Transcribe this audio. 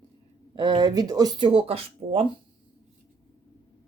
Від ось цього кашпо.